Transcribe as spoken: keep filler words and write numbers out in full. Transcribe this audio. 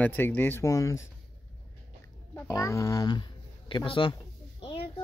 I take these ones. Um, ¿qué pasó?